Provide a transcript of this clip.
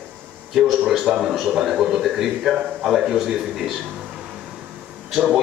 Και ως προϊστάμενος όταν εγώ τότε κρίθηκα, αλλά και ως διευθυντής. Ξέρω πολύ.